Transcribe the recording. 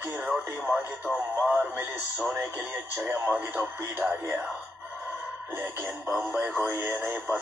की रोटी मांगी तो मार मिली, सोने के लिए जगह मांगी तो पीटा गया। लेकिन बम्बई को ये नहीं पता।